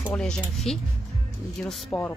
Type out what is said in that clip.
Pour les jeunes filles يديروا sport.